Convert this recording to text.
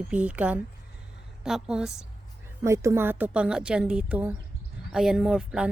Kaibigan. Tapos, may tomato pa nga dyan dito. Ayan, more plant.